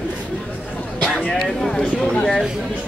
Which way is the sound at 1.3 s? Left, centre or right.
Centre.